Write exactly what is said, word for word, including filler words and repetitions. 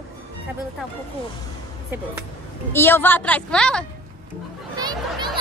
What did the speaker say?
O cabelo tá um pouco ceboso. E eu vou atrás com ela?